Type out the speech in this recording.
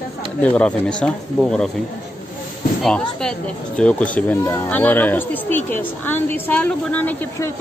Δεν γράφει μέσα. Πού γράφει; Στα 25. Στο 25. Ωραία. Αναλόγως τις θήκες. Αν δεις άλλο μπορεί να είναι και πιο.